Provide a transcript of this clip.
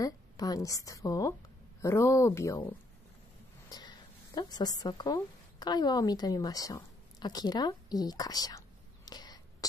Państwo robią? では早速、会話を見てみましょう。アキラ i Kasia.